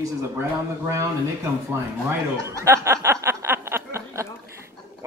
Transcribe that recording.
Pieces of bread on the ground, and they come flying right over.